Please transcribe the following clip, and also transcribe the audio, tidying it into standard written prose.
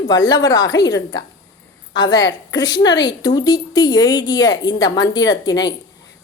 வல்லவராக இருந்தார். அவர் கிருஷ்ணரை துதித்து எழுதிய இந்த மந்திரத்தினை.